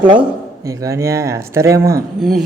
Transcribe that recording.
Hello. నీకు వేస్తారేమో.